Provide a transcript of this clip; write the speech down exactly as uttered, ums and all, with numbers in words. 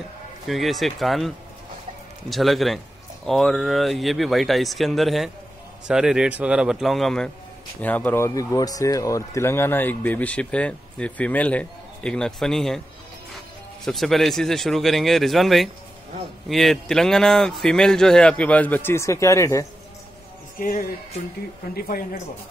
क्योंकि इसे कान झलक रहे हैं। और ये भी वाइट आइस के अंदर है। सारे रेट्स वगैरह बतलाऊंगा मैं। यहाँ पर और भी गोट्स है और तेलंगाना एक बेबी शिप है, ये फीमेल है, एक नकफनी है। सबसे पहले इसी से शुरू करेंगे। रिजवान भाई, ये तेलंगाना फीमेल जो है आपके पास बच्ची, इसका क्या रेट है? इसके twenty twenty five hundred.